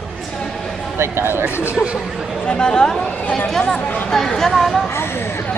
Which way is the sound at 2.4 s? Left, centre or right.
Centre.